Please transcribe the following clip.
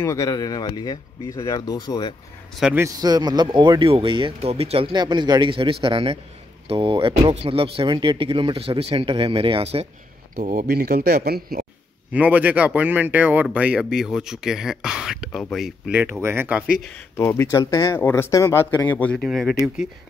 वगैरह रहने वाली है। 20,200 है। सर्विस मतलब ओवरड्यू हो गई है, तो अभी चलते हैं अपन इस गाड़ी की सर्विस कराने। तो अप्रोक्स मतलब 70-80 kilometre service centre है मेरे यहाँ से, तो अभी निकलते हैं अपन। 9 बजे का अपॉइंटमेंट है और भाई अभी हो चुके हैं 8, और भाई लेट हो गए हैं काफ़ी। तो अभी चलते हैं और रास्ते में बात करेंगे पॉजिटिव नेगेटिव की।